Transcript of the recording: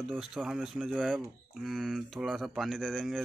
दोस्तों हम इसमें जो है थोड़ा सा पानी दे देंगे।